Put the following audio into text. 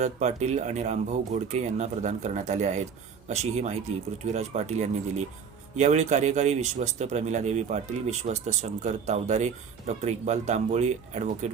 पाटील आणि रामभाऊ घोडके यांना प्रदान करण्यात आले आहेत, अशी ही माहिती पृथ्वीराज पाटील यांनी दिली. यावेळी कार्यकारी विश्वस्त प्रमिलादेवी पाटील, विश्वस्त शंकर तावदारे, डॉक्टर इक्बाल तांबोळी, ॲडव्होकेट.